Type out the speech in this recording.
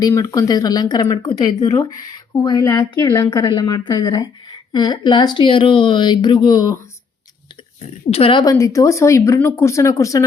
ಮಾಡ್ಕೊತಾ ಇದ್ರು, ಅಲಂಕಾರ ಮಾಡ್ಕೋತಾ ಇದ್ದರು. ಹೂವು ಎಲ್ಲ ಹಾಕಿ ಅಲಂಕಾರ ಎಲ್ಲ ಮಾಡ್ತಾ ಇದ್ದಾರೆ. ಲಾಸ್ಟ್ ಇಯರು ಇಬ್ರಿಗೂ ಜ್ವರ ಬಂದಿತ್ತು. ಸೊ ಇಬ್ಬರನ್ನೂ ಕೂರ್ಸೋಣ ಕೂರ್ಸೋಣ.